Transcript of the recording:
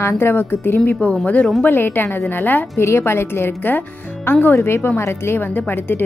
ஆந்திராவுக்கு திரும்பி போகும்போது ரொம்ப லேட் ஆனதுனால பெரியபாளையத்தில் இருக்க அங்கே ஒரு வேப்ப மரத்திலே வந்து படுத்துட்டு.